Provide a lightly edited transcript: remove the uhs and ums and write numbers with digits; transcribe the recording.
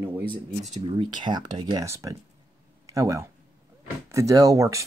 Noise, it needs to be recapped, I guess, but oh well. The Dell works